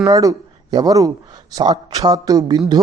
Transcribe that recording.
ఎవరు? సాక్షాత్తు బిందు.